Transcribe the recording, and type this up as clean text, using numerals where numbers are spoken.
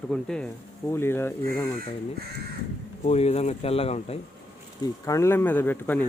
పెట్టుకుంటే పువ్వులు ఈ విధంగా ఉంటాయండి. పువ్వులు ఈ విధంగా తెల్లగా ఉంటాయి. ఈ కండ్ల మీద పెట్టుకొని.